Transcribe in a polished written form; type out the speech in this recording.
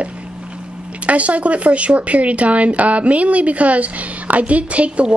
I cycled it for a short period of time, mainly because I did take the